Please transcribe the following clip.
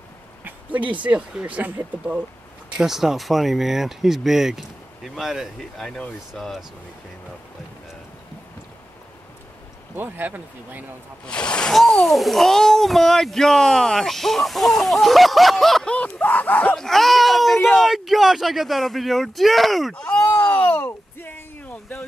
Look, you see here some hit the boat. That's not funny, man. He's big. He might have. I know he saw us when he came up like that. What would happen if you landed on top of it? Oh! Oh my gosh! Oh my gosh! I got that on video, dude! Oh! Damn! That was